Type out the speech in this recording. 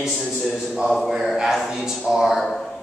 Instances of where athletes are